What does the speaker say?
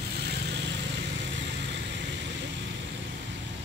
(no speech)